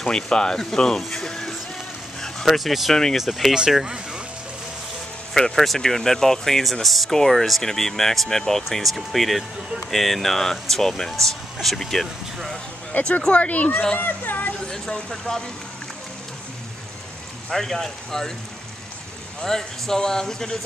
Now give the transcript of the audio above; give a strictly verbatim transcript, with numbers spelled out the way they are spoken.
twenty-five. Boom. Person who's swimming is the pacer for the person doing med ball cleans, and the score is gonna be max med ball cleans completed in uh, twelve minutes. That should be good. It's recording. Intro, do the intro quick, Robbie. I already got it. All right. All right. So uh, who's gonna do the